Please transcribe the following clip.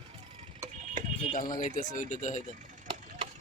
ধান লাগাইতেছে, ওইটা দেখাই দেন।